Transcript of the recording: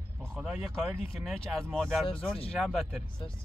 به خدا یه کاری کنه که از مادر بزرگش هم بدتره.